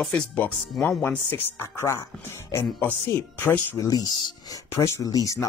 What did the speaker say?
Office Box 116 Accra, and ɔse press release, press release. Na.